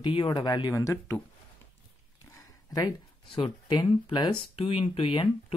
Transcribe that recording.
டியோட value வந்து 2, right? So 10 plus 2 into n.